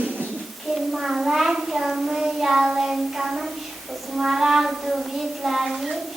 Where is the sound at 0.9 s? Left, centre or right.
Centre.